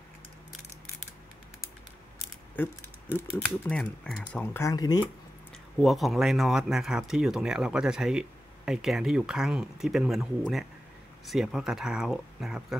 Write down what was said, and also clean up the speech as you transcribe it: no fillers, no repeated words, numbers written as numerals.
อึ๊บอึ๊บอึ๊บอึ๊บแน่นสองข้างทีนี้ หัวของไลนอสนะครับ ที่อยู่ตรงนี้เราก็จะใช้ไอแกนที่อยู่ข้างที่เป็นเหมือนหูเนี่ย เสียบเข้ากับเท้านะครับก็